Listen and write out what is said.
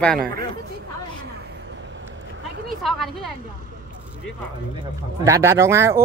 ป้าหน่อย ใครก็มีสองอันคืออันเดียว ดัดออกมา โอ้